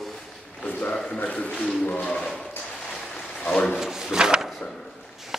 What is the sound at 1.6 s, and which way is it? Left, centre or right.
Speech, centre.